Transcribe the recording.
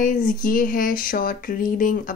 ये है short reading.